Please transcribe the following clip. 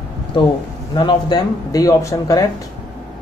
तो none of them, D option correct.